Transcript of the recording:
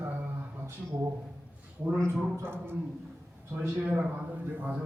마치고 오늘 졸업작품 전시회라고 하는 이제 과정.